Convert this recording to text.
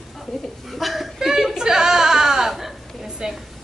Good job. You gonna sing?